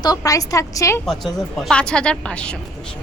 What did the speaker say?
তো প্রাইস থাকছে 5500। 5500।